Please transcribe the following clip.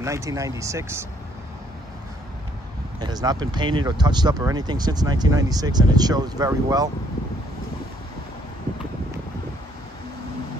1996. It has not been painted or touched up or anything since 1996, and it shows very well.